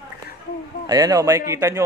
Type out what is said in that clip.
Ayan o, makikita nyo.